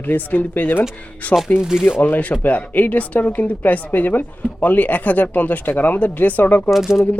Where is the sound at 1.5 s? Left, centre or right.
Centre.